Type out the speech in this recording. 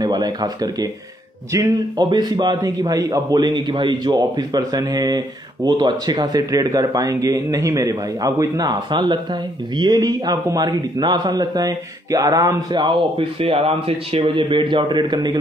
वाला है। खास करके जिन ऑब्वियस सी बात है कि भाई अब बोलेंगे कि भाई जो ऑफिस पर्सन है वो तो अच्छे खासे ट्रेड कर पाएंगे। नहीं मेरे भाई, आपको इतना आसान लगता है? रियली आपको मार्केट इतना आसान लगता है कि आराम से आओ ऑफिस से, आराम से 6 बजे बैठ जाओ ट्रेड करने के?